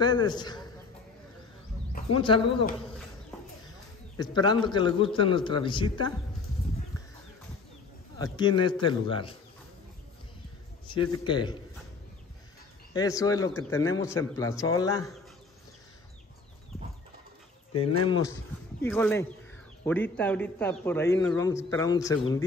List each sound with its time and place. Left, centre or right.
0.0 s a man's voice: centre
2.1 s a man's voice: centre
4.2 s a man's voice: centre
8.2 s a man's voice: centre
10.9 s a man's voice: centre
12.9 s a man's voice: centre
17.7 s speech: left
18.8 s a man's voice: centre